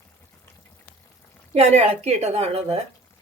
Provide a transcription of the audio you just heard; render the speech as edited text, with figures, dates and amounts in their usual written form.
ഞാൻ ഇളക്കിയിട്ടതാണത്.